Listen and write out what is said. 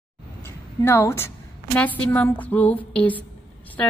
Note, maximum groove is